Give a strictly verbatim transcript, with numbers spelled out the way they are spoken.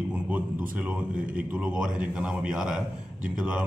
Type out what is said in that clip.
उनको दूसरे लोग, एक दो लोग और हैं जिनका नाम अभी आ रहा है, जिनके द्वारा।